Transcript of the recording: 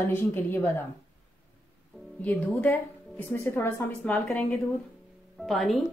Garnishing के लिए बादाम। ये दूध है, इसमें से थोड़ा सा हम इस्तेमाल करेंगे दूध, पानी।